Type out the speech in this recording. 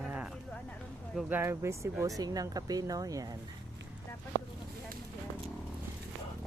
Kilo ana ron ko. Go garbage si Bossing ng kape, no? Yan. Dapat guro kapihan mo di ay.